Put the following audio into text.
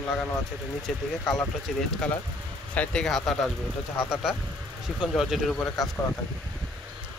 লাগানো আছে। এটা নিচের দিকে কালারটা হচ্ছে red colour, side থেকে হাতাটা আসবে। এটা হচ্ছে হাতাটা, শিফন জর্জেটের উপরে কাজ করা থাকবে।